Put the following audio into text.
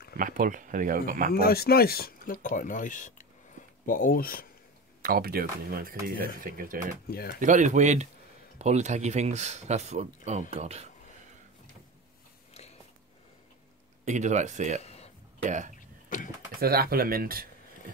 Mapple. There we go, we've got Mapple. Nice, nice. Look quite nice. Bottles. I'll be doing opening mine because he hurts your fingers doing it. Yeah. They got these weird polytaggy things. That's oh god. You can just about see it. Yeah. It says apple and mint.